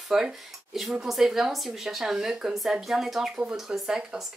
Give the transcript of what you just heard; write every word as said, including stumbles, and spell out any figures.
Folle. Et je vous le conseille vraiment si vous cherchez un mug comme ça bien étanche pour votre sac parce que